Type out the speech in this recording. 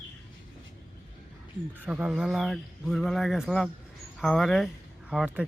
সকালবেলা ভোরবেলায় গেছিলাম হাওয়ারে, হাওয়ার থেকে।